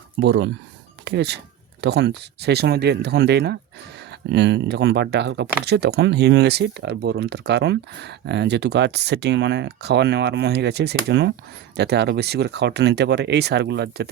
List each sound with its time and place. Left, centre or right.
0.2 s speech: right